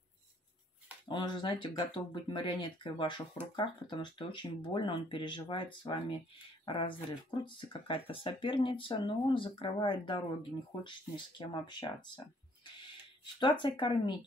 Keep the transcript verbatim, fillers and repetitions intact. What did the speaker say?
Он уже, знаете, готов быть марионеткой в ваших руках, потому что очень больно он переживает с вами разрыв. Крутится какая-то соперница, но он закрывает дороги, не хочет ни с кем общаться. Ситуация кармическая.